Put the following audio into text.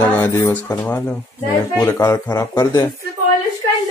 लगा दी, बस करवा लो, मेरे पूरे कार खराब कर दे। पॉलिश कर।